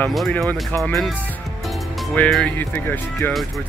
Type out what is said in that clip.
Let me know in the comments where you think I should go towards